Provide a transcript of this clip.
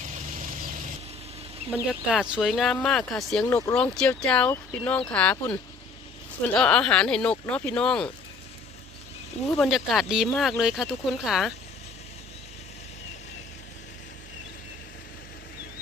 บรรยากาศสวยงามมากค่ะ เสียงนกร้องเจียวจ้าวพี่น้องขาพุ่น เพิ่นเอาอาหารให้นกเนาะพี่น้อง อู้บรรยากาศดีมากเลยค่ะทุกคนค่ะ